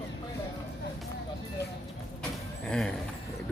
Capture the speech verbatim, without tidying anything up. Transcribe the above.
อ่า